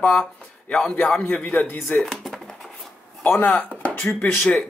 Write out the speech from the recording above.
Ja, und wir haben hier wieder diese Honor-typische